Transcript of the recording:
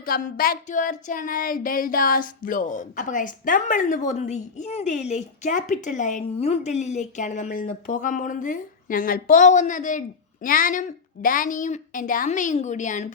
Welcome back to our channel Delta's vlog. അപ്പോൾ guys, നമ്മളിന്ന് പോകുന്നത് ഇന്ത്യയിലെ ക്യാപിറ്റലായ ന്യൂഡൽഹിയിലേക്കാണ് നമ്മൾ ഇന്ന് പോകാൻ പോകുന്നത്. ഞങ്ങൾ പോകുന്നത് ഞാനും ഡാനിയും എന്റെ അമ്മയും കൂടിയാണ്.